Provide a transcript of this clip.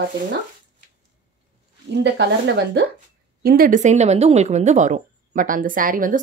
பார்த்தீங்கன்னா இந்த கலரில் வந்து இந்த டிசைனில் வந்து உங்களுக்கு வந்து வரும். பட் அந்த saree வந்து.